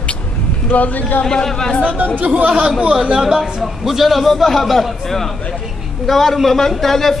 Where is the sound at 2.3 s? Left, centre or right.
Right.